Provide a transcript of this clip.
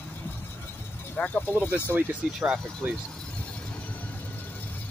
Back up a little bit so we can see traffic, please.